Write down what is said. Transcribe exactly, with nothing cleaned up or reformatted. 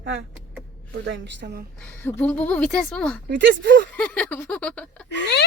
Ha. Buradaymış, tamam. Bu, bu, bu vites bu mu? Vites bu.